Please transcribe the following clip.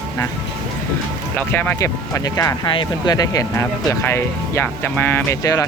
นะ เราแค่มาเก็บบรรยากาศให้เพื่อนๆได้เห็นนะครับเผื่อใครอยากจะมาเมเจอร์.